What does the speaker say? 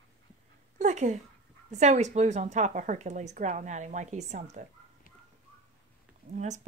Look at Zoe's Blue's on top of Hercules growling at him like he's something. That's